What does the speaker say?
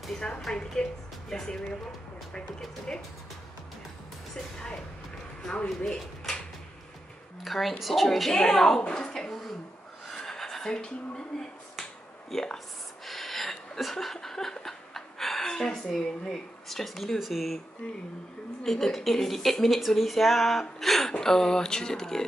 Lisa, find tickets. Yeah. Just say available. Yeah, find tickets, okay? Yeah. Sit tight. Now we wait. Current situation right now. Just kept moving. 13 minutes. Yes. Stress eh, like. Stress gila seh. 8:38 already. 8 minutes only siap. Choose your ticket.